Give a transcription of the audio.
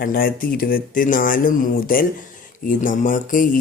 2024 മുതൽ നമ്മൾക്ക്.